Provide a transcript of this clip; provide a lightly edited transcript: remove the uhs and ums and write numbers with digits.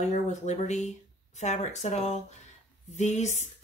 With Liberty fabrics at all, these